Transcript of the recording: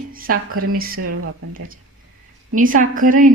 साखर मिसळू आपण त्याच्यात. मी साखर आहे.